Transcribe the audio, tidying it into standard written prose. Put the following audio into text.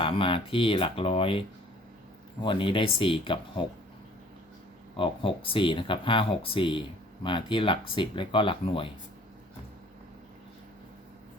3 มาที่หลักร้อย งวดนี้ได้ 4 กับ 6 ออก 6 4 นะครับ 5 6 4 มาที่หลัก 10 และก็หลักหน่วย